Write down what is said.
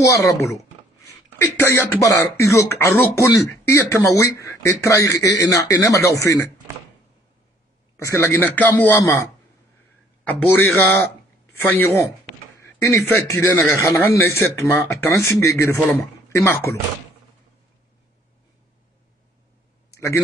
Pouvoir rabolo. Ita yat bara a reconnu iyatama oui et trahir et na ma daw fene. Parce que la Guinée kamwama a borira fanyiron ini fait tide na xana na setma a taransinge gere foloma i makolo. La Guinée.